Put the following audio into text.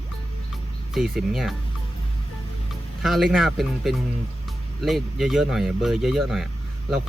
40เนี่ย ถ้าเลขหน้าเป็นเลขเยอะๆหน่อย เบอร์เยอะๆหน่อยเรา